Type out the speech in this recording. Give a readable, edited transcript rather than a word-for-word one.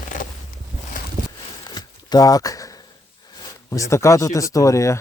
Так. Ось така тут історія.